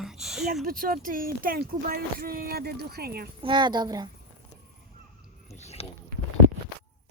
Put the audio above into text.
Jakby co, ty, ten Kuba, jutro jadę do Henia. A, dobra.